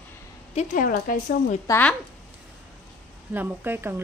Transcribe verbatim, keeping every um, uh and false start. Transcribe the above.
Tiếp theo là cây số mười tám, là một cây cần.